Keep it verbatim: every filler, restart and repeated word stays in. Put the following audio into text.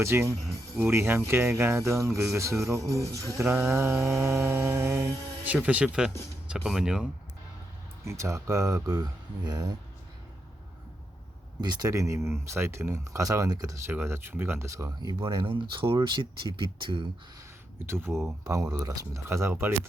진 우리 함께 가던 그곳으로 우드라이. 실패 실패. 잠깐만요. 자, 아까 그 예. 미스테리님 사이트는 가사가 느껴서 제가 준비가 안 돼서 이번에는 서울시티 비트 유튜브 방으로 들어왔습니다. 가사가 빨리.